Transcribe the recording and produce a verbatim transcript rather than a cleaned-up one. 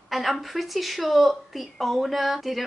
And I'm pretty sure the owner didn't